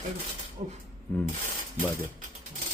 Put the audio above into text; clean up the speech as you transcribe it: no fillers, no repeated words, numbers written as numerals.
맞아.